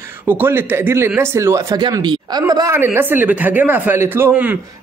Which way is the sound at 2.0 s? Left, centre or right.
Right.